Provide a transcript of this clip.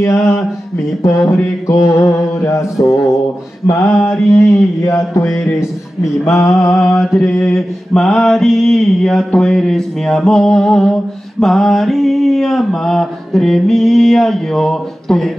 Mi pobre corazón. María, tú eres mi madre, María, tú eres mi amor, María, madre mía, yo te